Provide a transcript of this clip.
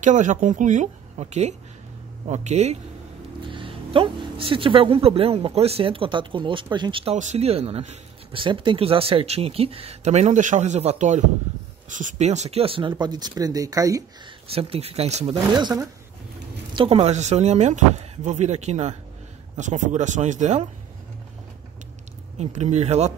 Aqui ela já concluiu, ok? Ok. Então, se tiver algum problema, alguma coisa, você entra em contato conosco pra gente tá auxiliando, né? Sempre tem que usar certinho aqui. Também não deixar o reservatório suspenso aqui, ó, senão ele pode desprender e cair. Sempre tem que ficar em cima da mesa, né? Então, como ela já saiu o alinhamento, vou vir aqui nas configurações dela. Imprimir relatório.